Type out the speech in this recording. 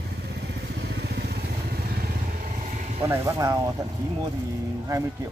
Con này bác nào thậm chí mua thì 20 triệu.